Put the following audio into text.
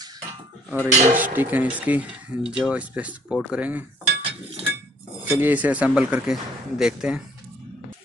और ये स्टिक है इसकी जो इस पर सपोर्ट करेंगे। चलिए इसे असेंबल करके देखते हैं।